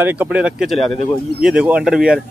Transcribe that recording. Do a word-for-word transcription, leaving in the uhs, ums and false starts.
सारे कपड़े रख के चले आते। देखो ये देखो अंडरवियर।